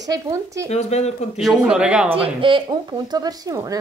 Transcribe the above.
6 punti. Abbiamo sbagliato il conteggio. Io uno, raga, ma fa niente. E un punto per Simone.